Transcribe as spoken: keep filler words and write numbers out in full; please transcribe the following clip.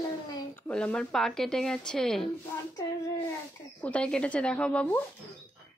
বল আমার পা কেটে গেছে। কোথায় কেটেছে দেখাও বাবু।